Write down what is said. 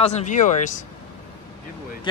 Viewers. Giveaway.